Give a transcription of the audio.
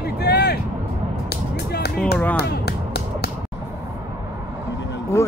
4 run.